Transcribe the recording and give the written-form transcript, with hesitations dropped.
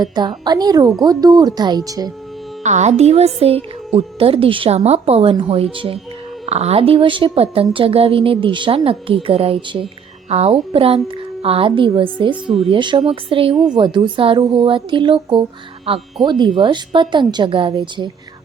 અને રોગો દૂર થાય છે. આ દિવસે ઉત્તર દિશામાં પવન હોય છે. આ દિવસે પતંગ ચગાવીને દિશા નક્કી કરાય છે. આ ઉપરાંત આ દિવસે સૂર્ય સમક્ષ રહેવું વધુ સારું હોવાથી લોકો આખો દિવસ પતંગ ચગાવે છે.